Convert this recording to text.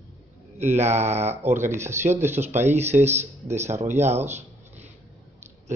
La organización de estos países desarrollados.